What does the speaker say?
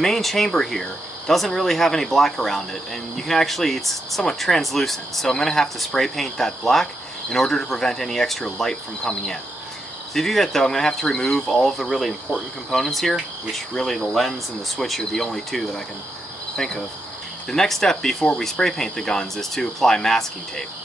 The main chamber here doesn't really have any black around it, and you can actually, it's somewhat translucent, so I'm going to have to spray paint that black in order to prevent any extra light from coming in. To do that though, I'm going to have to remove all of the really important components here, which really the lens and the switch are the only two that I can think of. The next step before we spray paint the guns is to apply masking tape.